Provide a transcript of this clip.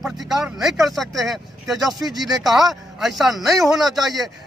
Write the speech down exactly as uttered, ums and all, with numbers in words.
प्रतिकार नहीं कर सकते हैं। तेजस्वी जी ने कहा ऐसा नहीं होना चाहिए।